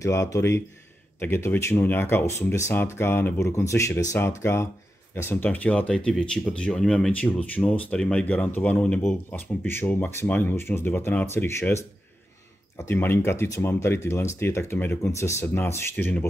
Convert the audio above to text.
Ventilátory, tak je to většinou nějaká 80 nebo dokonce 60. Já jsem tam chtěl tady ty větší, protože oni mají menší hlučnost, tady mají garantovanou, nebo aspoň píšou maximální hlučnost 19,6 a ty malinkatý, co mám tady tyhle, tak to mají dokonce 17,4 nebo